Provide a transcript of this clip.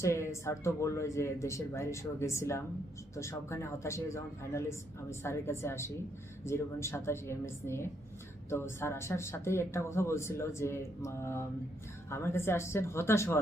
Sir তো বললো যে দেশের বাইরে সহ গেছিলাম, তো সবখানে হতাশ হয়ে যখন ফাইনালি আমি স্যারের কাছে আসি 0.27 এমএস নিয়ে, তো স্যার আসার সাথেই একটা কথা বলছিল যে আমার কাছে আসছেন হতাশ হওয়ার।